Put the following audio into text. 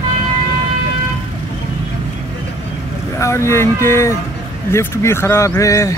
यार ये इनके लिफ्ट भी ख़राब है।